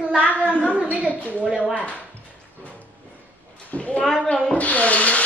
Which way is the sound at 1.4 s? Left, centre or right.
Centre.